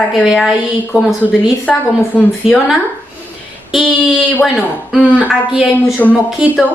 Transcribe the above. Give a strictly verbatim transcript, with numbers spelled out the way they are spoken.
Para que veáis cómo se utiliza, cómo funciona. Y bueno, aquí hay muchos mosquitos.